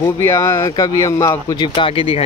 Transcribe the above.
वो भी कभी हम आपको चिपका के दिखाएं।